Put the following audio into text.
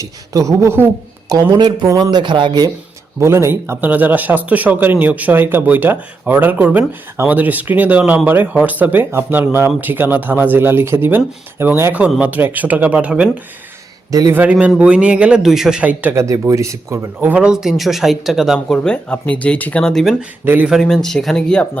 তো হুবহু কমনের প্রমাণ দেখার আগে বলে নেই, আপনারা যারা স্বাস্থ্য সহকারী নিয়োগ সহায়িকা বইটা অর্ডার করবেন, আমাদের স্ক্রিনে দেওয়া নাম্বারে হোয়াটসঅ্যাপে আপনার নাম, ঠিকানা, থানা, জেলা লিখে দিবেন এবং এখন মাত্র 100 টাকা পাঠাবেন। ডেলিভারি ম্যান বই নিয়ে গেলে 260 টাকা দিয়ে বই রিসিভ করবেন। ওভারঅল 360 টাকা দাম করবে। আপনি যেই ঠিকানা দিবেন, ডেলিভারি ম্যান সেখানে গিয়ে আপনার।